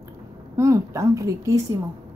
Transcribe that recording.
Tan riquísimo.